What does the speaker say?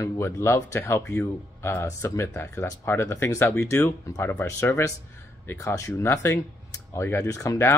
We would love to help you submit that, because that's part of the things that we do and part of our service. It costs you nothing. All you gotta do is come down.